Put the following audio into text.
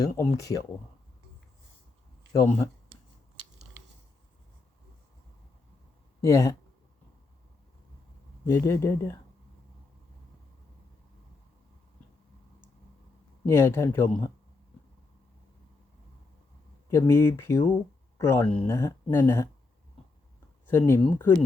องอมเขียว ชมฮะ เนี่ยฮะ เดี๋ยว เนี่ยท่านชมฮะ จะมีผิวกร่อนนะฮะนั่นนะฮะ สนิมขึ้น